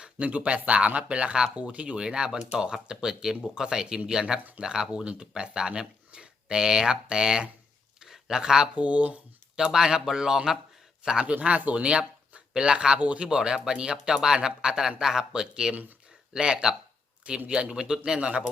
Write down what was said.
1.83 ครับเป็นราคาพูที่อยู่ในหน้าบอลต่อครับจะเปิดเกมบุกเข้าใส่ทีมเยือนครับราคาพู 1.83 ครับ แต่ครับแต่ ราคาพูเจ้าบ้านครับบอลรองครับ 3.50 นี้ครับเป็นราคาพูที่บอกเลยครับวันนี้ครับเจ้าบ้านครับอาตาลันตาครับเปิดเกมแรกกับทีมเยือนยูเวนตุสแน่นอนครับ.